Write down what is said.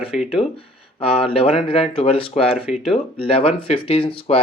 Feet, 1112 square feet, 1115 square.